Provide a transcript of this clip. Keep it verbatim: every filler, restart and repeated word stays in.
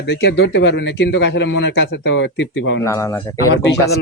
দেখে ধরতে পারবে না, কিন্তু আসলে মনের কাছে তো তৃপ্তি পাবো না। না না না কাকা, এরকম কাজ। আমার বিশ হাজার।